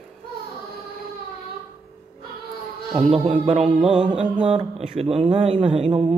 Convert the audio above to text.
Allahu Akbar, Allahu Akbar. Asyhadu an la ilaha illallah.